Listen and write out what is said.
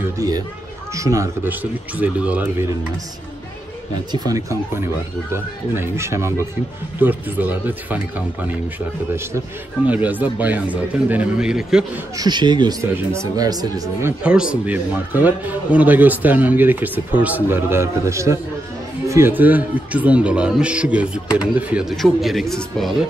Diye şuna arkadaşlar 350 dolar verilmez. Yani Tiffany Company var burada. Bu neymiş? Hemen bakayım. 400 dolar da Tiffany Company'ymiş arkadaşlar. Bunlar biraz da bayan zaten. Denememe gerek yok. Şu şeyi göstereceğim size. Versace'de. Yani Persol diye bir marka var. Onu da göstermem gerekirse Persol'ları da arkadaşlar. Fiyatı 310 dolarmış. Şu gözlüklerin de fiyatı çok gereksiz pahalı.